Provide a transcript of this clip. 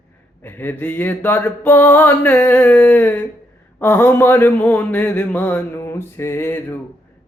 হেরিয়ে দর্পণে আমার মনের মানুষের।